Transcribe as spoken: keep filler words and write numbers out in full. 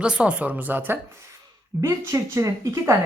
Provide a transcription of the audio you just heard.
Bu da son sorumuz zaten. Bir çiftçinin iki tane